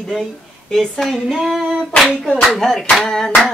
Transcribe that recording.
ए सैना पैको घर खाना।